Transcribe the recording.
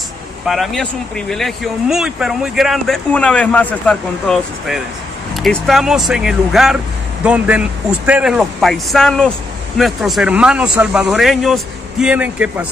Para mí es un privilegio muy, pero muy grande una vez más estar con todos ustedes. Estamos en el lugar donde ustedes, los paisanos, nuestros hermanos salvadoreños, tienen que pasar.